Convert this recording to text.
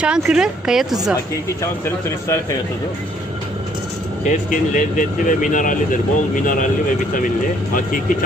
Çankırı kaya tuzu. Hakiki Çankırı kristal kaya tuzu. Keskin, lezzetli ve minerallidir. Bol mineralli ve vitaminli. Hakiki.